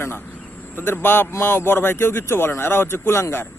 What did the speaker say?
না, তাদের বাপ মা ও বড় ভাই কেউ কিচ্ছু বলে না, এরা হচ্ছে কুলাঙ্গার।